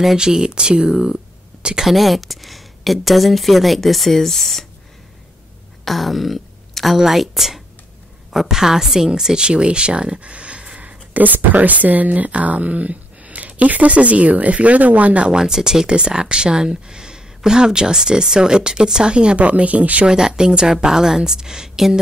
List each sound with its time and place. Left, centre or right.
0.2 s speech: centre
1.9 s speech: centre
5.9 s a woman's voice: centre; by 10.8 s right
10.8 s speech: right
15.4 s a woman's voice: centre; by 20.1 s right
20.1 s a woman's voice: centre